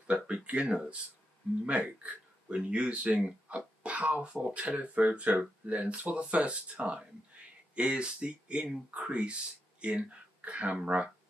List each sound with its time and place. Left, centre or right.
0.0 s speech: right